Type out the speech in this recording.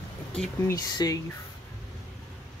Keep me safe.